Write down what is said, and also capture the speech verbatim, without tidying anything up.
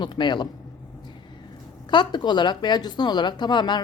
Unutmayalım. Kartlık olarak veya cüzdan olarak tamamen.